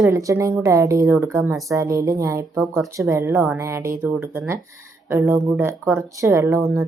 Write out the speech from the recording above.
വെളിച്ചെണ്ണയും കൂടെ ആഡ് ചെയ്ത് കൊടുക്കാം മസാലയിൽ. ഞാനിപ്പോൾ കുറച്ച് വെള്ളമാണ് ആഡ് ചെയ്ത് കൊടുക്കുന്നത്. വെള്ളവും കൂടെ കുറച്ച് വെള്ളം ഒന്ന്.